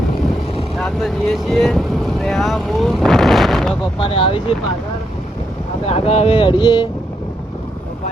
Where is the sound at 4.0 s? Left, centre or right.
Left.